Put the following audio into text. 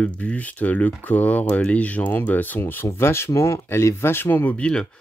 Le buste, le corps, les jambes sont vachement, elle est vachement mobile.